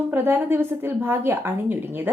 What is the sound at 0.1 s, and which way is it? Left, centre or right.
A woman's voice, right.